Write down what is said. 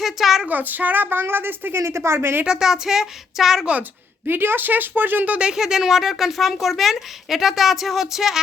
4 গজ, সারা বাংলাদেশ থেকে নিতে পারবেন। এটাতে আছে 4 গজ। ভিডিও শেষ পর্যন্ত দেখে দেন অর্ডার কনফার্ম করবেন। এটাতে আছে হচ্ছে।